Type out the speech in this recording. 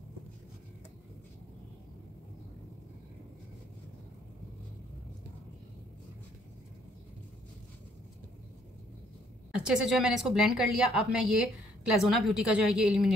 अच्छे से जो है मैंने इसको ब्लेंड कर लिया। अब मैं ये क्लेजोना ब्यूटी का जो है ये।